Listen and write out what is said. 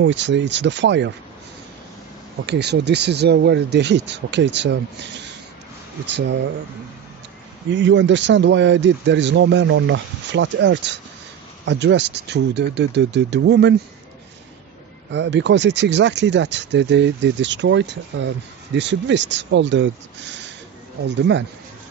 It's the fire. Okay, so this is where they hit. Okay, it's you understand why I did "There is no man on flat earth" addressed to the woman, because it's exactly that. They destroyed, they submissed all the men.